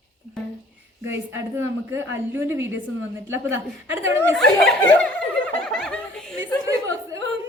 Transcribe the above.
Guys, അടുത്ത് നമുക്ക് അല്ലുവിന്റെ videos ഒന്നും വന്നിട്ടില്ല. അപ്പൊ ദാ, അടുത്ത നമ്മുടെ മിസ്റ്ററി ബോക്സ്.